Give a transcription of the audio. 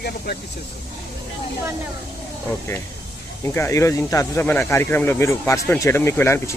Practice చేస్తారు? 1 hour. Okay, ఇంకా ఈరోజు ఇంత అద్భుతమైన కార్యక్రమంలో మీరు పార్టిసిపేట్ చేయడం మీకు ఎలా అనిపించింది?